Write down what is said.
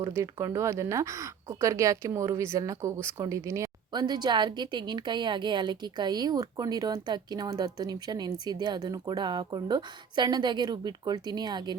ಹುರಿದಿಟ್ಕೊಂಡು ಅದನ್ನು ಕುಕ್ಕರ್ಗೆ ಹಾಕಿ 3 ವಿಸಲ್ನ ಕೂಗಿಸ್ಕೊಂಡಿದ್ದೀನಿ. ಒಂದು ಜಾರ್ಗೆ ತೆಂಗಿನಕಾಯಿ ಹಾಗೆ ಏಲಕ್ಕಿಕಾಯಿ, ಹುರ್ಕೊಂಡಿರೋವಂಥ ಅಕ್ಕಿನ ಒಂದು 10 ನಿಮಿಷ ನೆನೆಸಿದ್ದೆ, ಅದನ್ನು ಕೂಡ ಹಾಕ್ಕೊಂಡು ಸಣ್ಣದಾಗಿ ರುಬ್ಬಿಟ್ಕೊಳ್ತೀನಿ. ಹಾಗೆಯೇ.